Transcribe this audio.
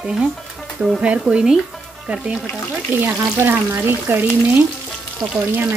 हैं। तो खैर कोई नहीं, करते हैं फटाफट। यहाँ पर हमारी कढ़ी में पकौड़ियाँ।